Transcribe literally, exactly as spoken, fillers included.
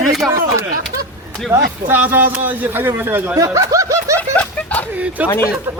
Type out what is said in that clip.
얘기하고 있어. 자자자 이제 가위바위보 하셔야죠. 아니.